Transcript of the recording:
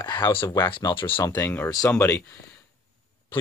House of Wax Melts or something, or somebody.